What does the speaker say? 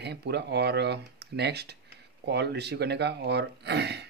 है पूरा। और next call receive करने का और।